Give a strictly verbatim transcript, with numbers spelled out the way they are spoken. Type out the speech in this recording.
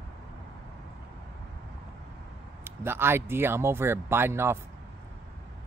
The idea I'm over here biting off.